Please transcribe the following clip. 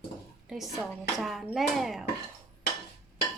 ได้สองจานแล้ว